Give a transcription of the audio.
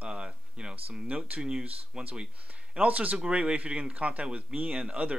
You know, some Note 2 news once a week. And also, it's a great way for you to get in contact with me and other